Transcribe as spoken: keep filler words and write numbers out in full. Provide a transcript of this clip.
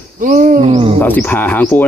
สามสิบห้าหางปู